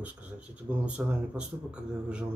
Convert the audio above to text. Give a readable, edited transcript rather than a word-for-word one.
Сказать. Это был эмоциональный поступок, когда я выжил.